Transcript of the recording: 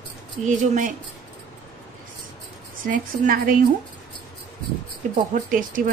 ये जो मैं स्नैक्स बना रही हूँ ये बहुत टेस्टी।